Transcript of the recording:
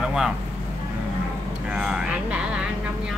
Đúng không? Ừ. Rồi. Anh bảo là ăn đông nho.